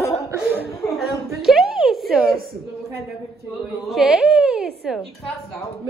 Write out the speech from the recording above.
Que isso? Que isso? Que casal.